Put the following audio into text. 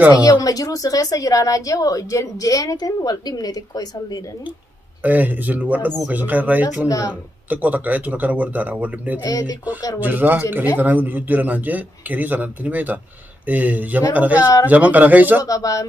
Sayyee uma jiruu si keessa jiraanaa je'eenitiin wal dhibne xiqqoo isalleedhani. Isin wal dhabuu keessan kan irraa jechuun xiqqoo takka jechuun akkana wardaadhaan wal dhibneeti Xiqqoo qer walitti jirra. Qirii tanaa yoo jidduudha naan jee qirii sana ni beekta. Yaman kana keessa.